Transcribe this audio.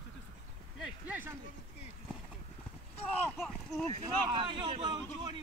Ieși, ieși, Andrei!